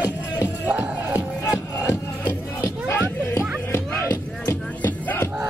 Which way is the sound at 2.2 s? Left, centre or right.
Left.